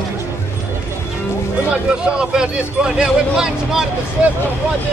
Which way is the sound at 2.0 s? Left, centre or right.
Centre.